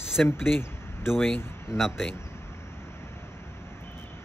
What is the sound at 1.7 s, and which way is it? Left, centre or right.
Speech, centre.